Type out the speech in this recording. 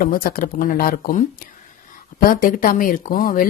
சக்கரை பொங்கல் நல்லாயிருக்கும். அப்போ தான் திகட்டாமல் இருக்கும்.